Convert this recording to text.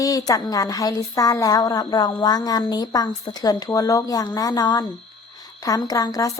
จัดงานให้ลิซ่าแล้วรับรองว่างานนี้ปังสะเทือนทั่วโลกอย่างแน่นอน ท่ามกลางกระแส